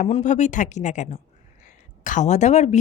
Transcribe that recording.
যেমনভাবেই থাকি না কেন, খাওয়া দাওয়ার।